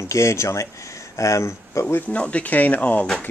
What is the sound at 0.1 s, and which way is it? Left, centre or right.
Speech, left.